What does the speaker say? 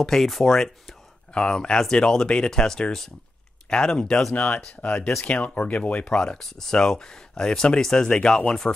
Paid for it, as did all the beta testers. Atom does not discount or give away products. So if somebody says they got one for